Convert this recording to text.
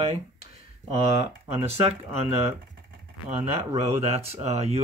On that row, that's